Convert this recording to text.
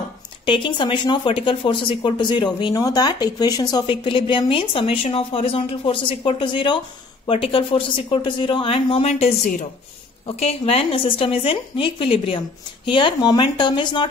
Taking summation of vertical forces equal to 0, we know that equations of equilibrium means summation of horizontal forces equal to 0, vertical forces equal to 0 and moment is 0. Okay, when a system is in equilibrium. Here moment term is not